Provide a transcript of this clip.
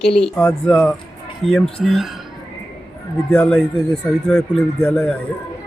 केली. आज PMC विद्यालय, इथे जे सावित्रीबाई फुले विद्यालय आहे.